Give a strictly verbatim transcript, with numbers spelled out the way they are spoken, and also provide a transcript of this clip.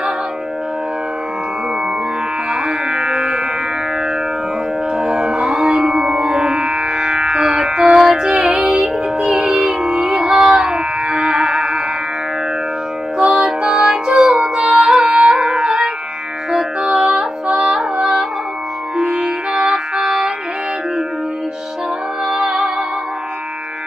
দুপাৰে কত মানুহ, কত যে ইতিহাস, কত যুগৰ হতাশা, নিৰাশাৰে নিশ্বাস।